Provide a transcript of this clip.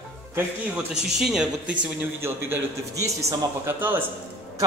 Какие вот ощущения? Вот ты сегодня увидела беголеты в действии, сама покаталась.